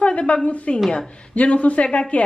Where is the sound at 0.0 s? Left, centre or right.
Left.